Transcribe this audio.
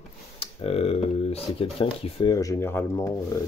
C'est quelqu'un qui fait généralement